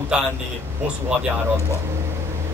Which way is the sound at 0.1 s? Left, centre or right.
Centre.